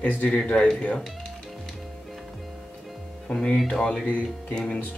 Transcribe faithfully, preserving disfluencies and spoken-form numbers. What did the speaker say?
S D D drive here. For me it already came installed.